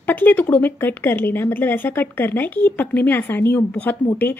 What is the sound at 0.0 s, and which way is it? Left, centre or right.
A woman's voice, left.